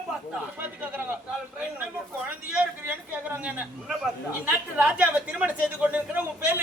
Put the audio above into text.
பார்த்து கேக்குறாங்க. என்னமோ குழந்தையா இருக்கிறியான்னு கேக்குறாங்க என்ன. இந்நாட்டு ராஜாவை திருமணம் செய்து கொண்டிருக்கிற உன் பேர்ல.